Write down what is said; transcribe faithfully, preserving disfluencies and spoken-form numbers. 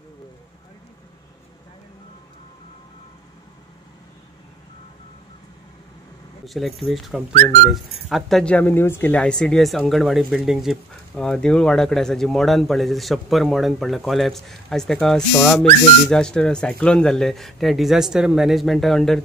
Social activist from Tuem village. आत्ताच जी आमी news केली I C D S anganwadi building जी देऊळवाडा कडेन आसा, जी मोडान पडले, जी छप्पर मोडान पडला, कॉलॅप्स. आयज ताका सोळा मे जे डिजास्टर सायक्लोन जाल्ले त्या डिजास्टर मॅनेजमेंटा अंडर.